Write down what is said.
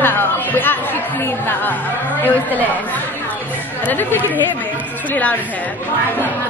That up. We actually cleaned that up. It was delish. I don't know if you can hear me, it's really loud in here.